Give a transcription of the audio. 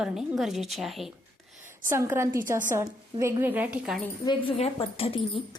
करणे गरजेचे आहे. संक्रांतीचा सण वेगवेगळ्या ठिकाणी वेगवेगळ्या पद्धतीने.